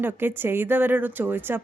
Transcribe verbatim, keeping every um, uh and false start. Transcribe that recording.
ഒക്കെ ചെയ്തവരോട് ചോദിച്ചാൽ.